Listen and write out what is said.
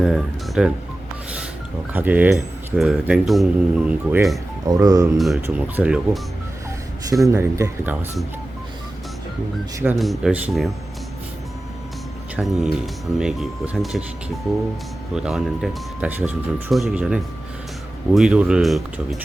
오늘은 가게에 그 냉동고에 얼음을 좀 없애려고 쉬는 날인데 나왔습니다. 지금 시간은 10시네요. 찬이 밥 먹이고 산책시키고 그리고 나왔는데 날씨가 점점 추워지기 전에 오이도를 저기.